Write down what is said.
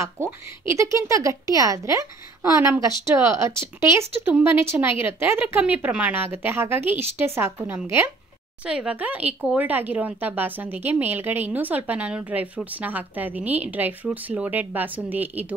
ಸಾಕು. ಇದಕ್ಕಿಂತ ಗಟ್ಟಿ ಆದರೆ ನಮಗಷ್ಟು ಟೇಸ್ಟ್ ತುಂಬಾ ಚೆನ್ನಾಗಿರುತ್ತೆ, ಆದರೆ ಕಮ್ಮಿ ಪ್ರಮಾಣ ಆಗುತ್ತೆ. ಹಾಗಾಗಿ ಇಷ್ಟೇ ಸಾಕು ನಮಗೆ. ಸೊ ಇವಾಗ ಈ ಕೋಲ್ಡ್ ಆಗಿರುವಂಥ ಬಾಸುಂದಿಗೆ ಮೇಲ್ಗಡೆ ಇನ್ನೂ ಸ್ವಲ್ಪ ನಾನು ಡ್ರೈ ಫ್ರೂಟ್ಸ್ನ ಹಾಕ್ತಾ ಇದ್ದೀನಿ. Dry fruits loaded basundi ಇದು.